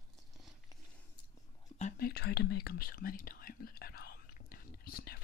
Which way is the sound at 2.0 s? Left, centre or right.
Left.